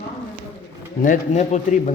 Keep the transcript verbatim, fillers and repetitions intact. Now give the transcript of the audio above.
Не, не потрібен.